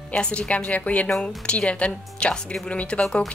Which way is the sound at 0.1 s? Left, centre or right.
Centre.